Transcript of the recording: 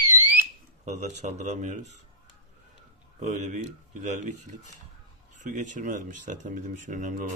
Fazla çaldıramıyoruz. Böyle bir güzel bir kilit. Su geçirmezmiş zaten, bizim için önemli olan.